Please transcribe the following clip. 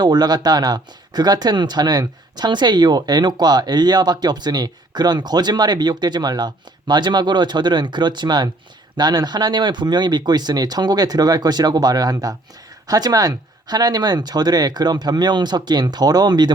올라갔다 하나 그 같은 자는 창세 이후 에녹과 엘리야밖에 없으니 그런 거짓말에 미혹되지 말라. 마지막으로 저들은 그렇지만 나는 하나님을 분명히 믿고 있으니 천국에 들어갈 것이라고 말을 한다. 하지만 하나님은 저들의 그런 변명 섞인 더러운 믿음.